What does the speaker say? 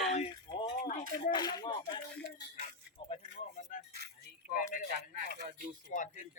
อ๋อ ออกไปข้างนอกนะ ออกไปข้างนอกนั่นนะ อันนี้ก็กระจังหน้าก็ดูสวยขึ้น